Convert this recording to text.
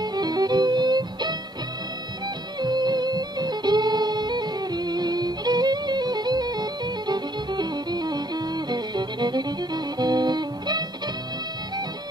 (no speech)